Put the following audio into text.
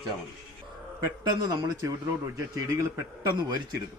മതി. പെട്ടെന്ന് നമ്മൾ ചുവട്ടിലോട്ട് ഒഴിച്ചാൽ ചെടികൾ പെട്ടെന്ന് വലിച്ചെടുക്കും.